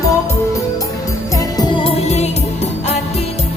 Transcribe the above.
เห็นผู้หญิงอาจกิน